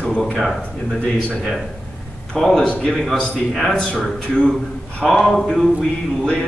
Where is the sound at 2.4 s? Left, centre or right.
Centre.